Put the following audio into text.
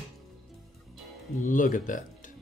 Look at that.